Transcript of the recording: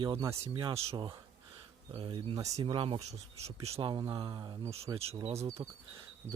Є одна сім'я, що на 7 рамок, що пішла вона, ну, швидше в розвиток.